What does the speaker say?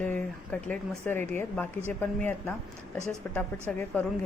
Cutlet मस्त ready आहेत. बाकीचे पण मी आहेत ना तसेच पटापट सगळे करून घेते.